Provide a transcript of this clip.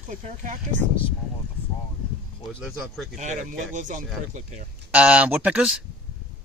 Prickly pear cactus? What lives on prickly pear? Adam, what lives on the prickly pear? Woodpeckers.